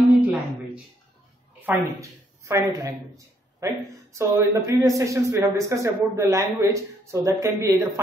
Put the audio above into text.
Finite language, finite language, right? So in the previous sessions we have discussed about the language. So that can be either